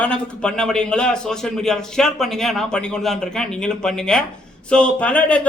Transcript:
பண்ண விடயங்களை சோஷியல் மீடியாவில் ஷேர் பண்ணுங்க. நான் பண்ணிக்கொண்டு தான் இருக்கேன், நீங்களும் பண்ணுங்க. ஸோ பல இடங்கள்.